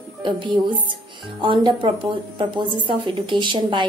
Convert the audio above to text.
views on the purposes of education by